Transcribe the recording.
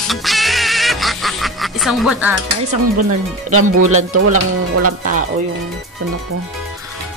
Isang buwan ata, isang buwan nagrambulan to, walang tao yung ano ko.